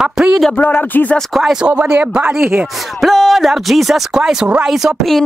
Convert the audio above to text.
I plead the blood of Jesus Christ over their body. Blood of Jesus Christ, rise up in